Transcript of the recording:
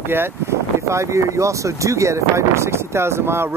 You also do get a 5-year, 60,000 mile